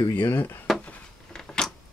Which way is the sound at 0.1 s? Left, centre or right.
Left.